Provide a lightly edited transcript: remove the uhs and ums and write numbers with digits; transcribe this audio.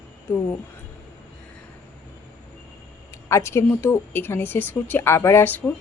তো আজকের মতো এখানে শেষ করছি, আবার আসবো।